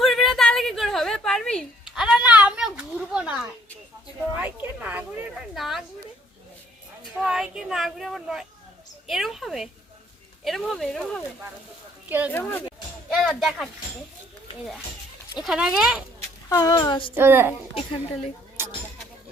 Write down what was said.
ঘুরবি না তাহলে কি করে হবে? পারবি? আরে না, আমি ঘুরবো না। ছয়কে না ঘুরে নয়, না ঘুরে ছয়কে না ঘুরে আবার নয়, এরম হবে, এরম হবে, এরম হবে, এরম হবে। এরা দেখাচ্ছে, এরা এখানে আগে। এখানটা।